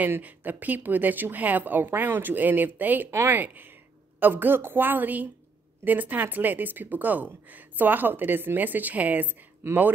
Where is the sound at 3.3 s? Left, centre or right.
Right.